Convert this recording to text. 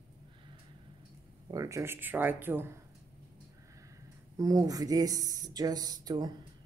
We'll just try to move this just to